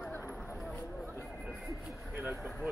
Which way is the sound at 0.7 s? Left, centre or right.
Left.